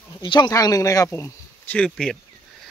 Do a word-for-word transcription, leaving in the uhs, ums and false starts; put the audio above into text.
อีกช่องทางหนึ่งนะครับผมชื่อเพจ